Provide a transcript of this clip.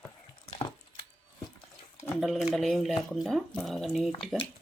ఉండలు గిండలు ఏం లేకుండా బాగా నీట్గా.